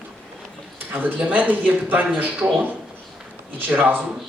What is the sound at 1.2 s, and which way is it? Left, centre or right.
Speech, right.